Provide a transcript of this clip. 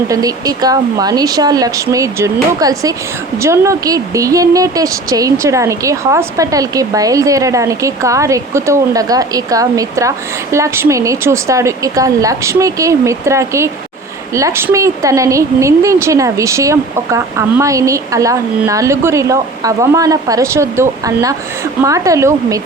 ఉంటుంది. ఇక మనీషా, లక్ష్మి, జున్ను కలిసి జున్నుకి DNA test చేయించడానికి హాస్పిటల్కి బయలుదేరడానికి కార్ ఎక్కుతూ ఉండగా ఇక మిత్ర లక్ష్మిని చూస్తాడు. ఇక లక్ష్మికి మిత్రకి లక్ష్మి తనని నిందించిన విషయం, ఒక అమ్మాయిని అలా నలుగురిలో అవమానపరచొద్దు అన్న మాటలు.